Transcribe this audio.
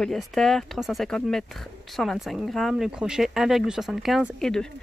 Polyester, 350 mètres, 125 grammes, le crochet 1,75 et 2.